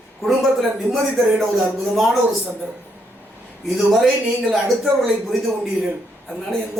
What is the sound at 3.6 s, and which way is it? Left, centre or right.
Speech, centre.